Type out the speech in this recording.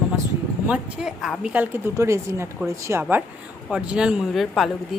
মামা শুয়ে ঘুমাচ্ছে। আমি কালকে দুটো রেজিন আর্ট করেছি আবার অরিজিনাল ময়ূরের পালক দিয়ে।